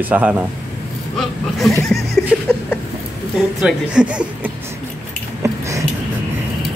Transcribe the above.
Sahana. Putra.